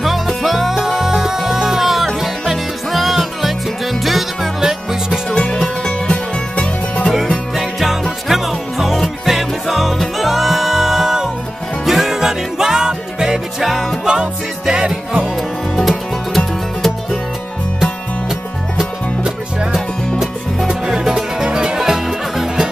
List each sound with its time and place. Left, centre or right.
0.0 s music: centre
4.6 s music: centre
5.3 s music: left
7.5 s music: centre
14.0 s music: centre
15.7 s music: centre
20.6 s music: centre